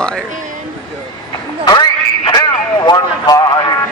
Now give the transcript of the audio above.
3, 2, 1, 5.